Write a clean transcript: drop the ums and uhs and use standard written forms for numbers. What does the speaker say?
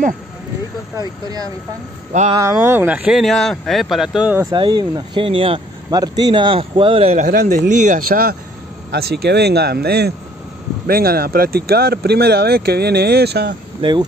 Le dedico esta victoria a mis fans. Vamos, una genia, para todos ahí, una genia. Martina, jugadora de las grandes ligas ya. Así que vengan, vengan a practicar. Primera vez que viene ella, le gusta.